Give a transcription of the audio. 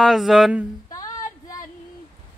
Tarzan. Tarzan.